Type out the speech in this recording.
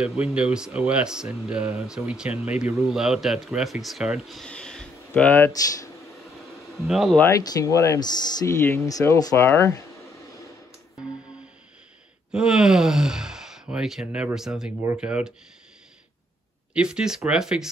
Windows OS, and so we can maybe rule out that graphics card. But not liking what I'm seeing so far. Why can never something work out? If this graphics